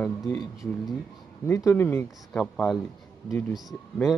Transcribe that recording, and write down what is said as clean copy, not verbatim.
De Djouly ni Tony Mix k ap pale de dosye. Men.